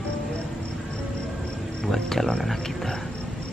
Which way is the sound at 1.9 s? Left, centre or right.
Centre.